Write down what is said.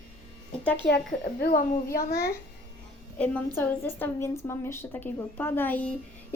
I tak jak było mówione, mam cały zestaw, więc mam jeszcze takiego pada i